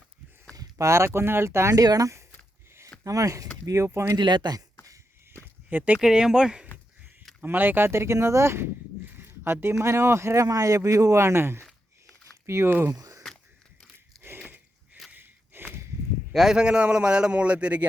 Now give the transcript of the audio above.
പാറക്കുന്നുകൾ താണ്ടി വേണം നമ്മൾ വ്യൂ പോയിന്റിലെത്താൻ. എത്തിക്കഴിയുമ്പോൾ നമ്മളെ കാത്തിരിക്കുന്നത് അതിമനോഹരമായ വ്യൂ ആണ്. വ്യൂ. ഗായ്സ്, അങ്ങനെ നമ്മൾ മലയുടെ മുകളിലെത്തിയിരിക്കുക.